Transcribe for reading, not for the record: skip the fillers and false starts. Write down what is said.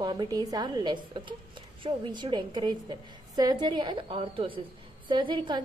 Deformities are less. Okay, so we should encourage them. Surgery and orthosis. Surgery.